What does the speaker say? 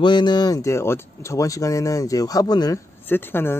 이번에는 이제 저번 시간에는 이제 화분을 세팅하는